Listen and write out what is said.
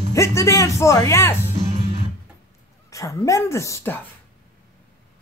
Hit the dance floor, yes! Tremendous stuff.